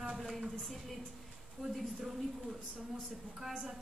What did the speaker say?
Rabila in 10 let hodi k zdravniku samo se pokazati.